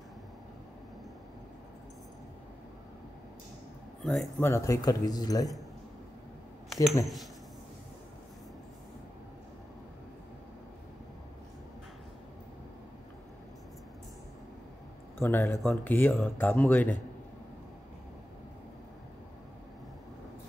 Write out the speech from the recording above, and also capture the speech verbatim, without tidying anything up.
Đấy, bác nào thấy cần cái gì lấy. Tiếp này. Con này là con ký hiệu là tám mươi này.